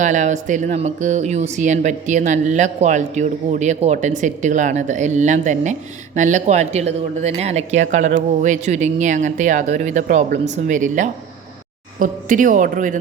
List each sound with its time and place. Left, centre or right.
0.0 s speech: right